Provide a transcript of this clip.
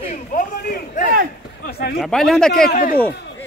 Trabalhando aqui a equipe do.